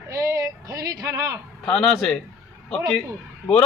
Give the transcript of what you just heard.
खजनी थाना। थाना से। और गोरखपुर।